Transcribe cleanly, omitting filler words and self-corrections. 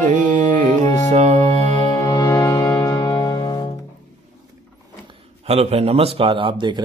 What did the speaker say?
रे सा। Hello friend, नमस्कार। आप देख रहे